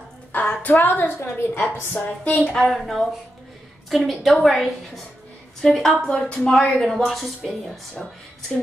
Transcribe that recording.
Tomorrow there's gonna be an episode, I think. I don't know. It's gonna be, don't worry. It's gonna be uploaded tomorrow. You're gonna watch this video, so it's gonna